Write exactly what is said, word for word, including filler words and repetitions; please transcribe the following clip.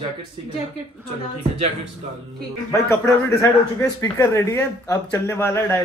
Jackets ठीक है ना? जैकेट हाँ डाल चलो ठीक है, सकते, जैकेट्स डाल लो। ठीक। भाई कपड़े वपड़े डिसाइड हो चुके हैं, स्पीकर रेडी है, अब चलने वाला है।